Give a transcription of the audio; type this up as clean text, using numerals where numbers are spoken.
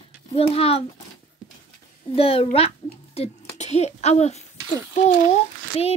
We'll have our four.